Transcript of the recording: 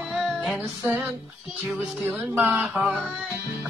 Innocent, but you were stealing my heart.